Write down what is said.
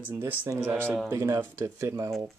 And this thing is actually big enough to fit my whole